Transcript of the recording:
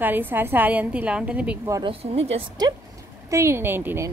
శారీ అంతా ఇలా ఉంటుంది, బిగ్ బార్డర్ వస్తుంది, జస్ట్ 399.